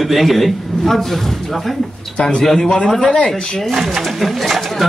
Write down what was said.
Nothing. Dan's the only one in the village.